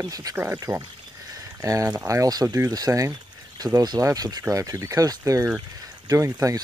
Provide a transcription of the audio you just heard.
And subscribe to them. And I also do the same to those that I've subscribed to, because they're doing things.